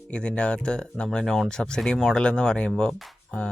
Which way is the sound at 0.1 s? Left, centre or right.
Centre.